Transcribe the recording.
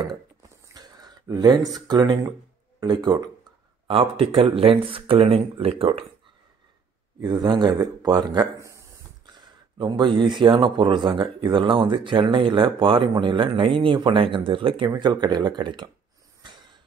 Lens cleaning liquid, optical lens cleaning liquid இதுதாங்க இது. பாருங்கள், ரொம்ப ஈஸியான பொருள் தாங்க. இதெல்லாம் வந்து சென்னையில் பாரிமுனையில் நைனியப்ப நாயக்கன் தெருவில் கெமிக்கல் கடையில் கிடைக்கும்.